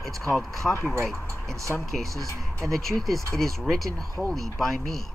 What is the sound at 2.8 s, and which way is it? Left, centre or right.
Speech, centre.